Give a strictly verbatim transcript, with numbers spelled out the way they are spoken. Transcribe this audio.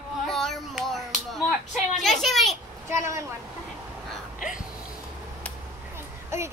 More, more, more. More. Shame on you. Shame on you. Adrenaline one. Okay.